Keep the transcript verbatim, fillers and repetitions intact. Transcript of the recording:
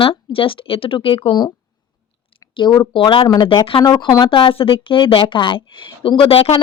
না, জাস্ট এতটুকুই কমু। কেউর করার মানে দেখানোর ক্ষমতা আছে দেখেই দেখায়, তুমকো দেখানো।